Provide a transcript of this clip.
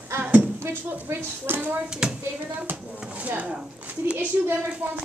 Rich landlords, did he favor them? No. Did he issue land reforms?